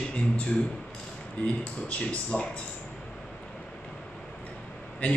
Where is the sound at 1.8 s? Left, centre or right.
Left.